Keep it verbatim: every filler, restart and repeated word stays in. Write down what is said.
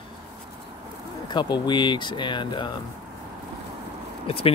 A couple weeks, and um, it's been